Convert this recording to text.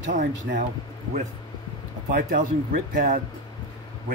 Times now with a 5,000 grit pad.